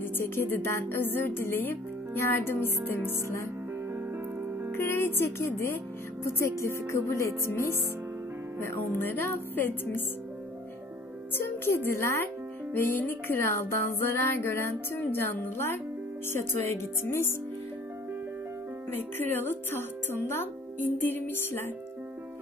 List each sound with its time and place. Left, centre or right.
0.0 s speech: left
3.9 s music: right
4.7 s speech: left
8.9 s speech: left
11.3 s speech: left
12.7 s speech: left
18.9 s speech: left